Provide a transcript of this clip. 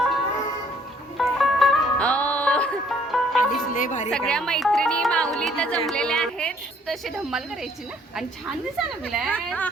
सगळ्या मैत्रिणी माऊली तर जमलेल्या आहेत. तशी धम्माल करायची ना आणि छान दिसायला लागलाय.